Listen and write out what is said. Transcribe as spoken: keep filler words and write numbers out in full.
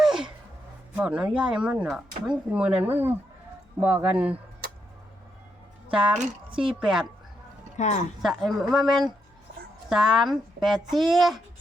บอกน้ำยายมันเนาะมันมื้อนั้นมันบอกกันสามสี่แปด ค่ะ สะว่าแม่นสามแปดสี่.